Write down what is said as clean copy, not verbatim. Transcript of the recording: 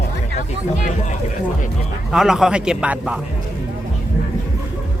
อ๋อ เหรอ เขาให้เก็บบัตรบ่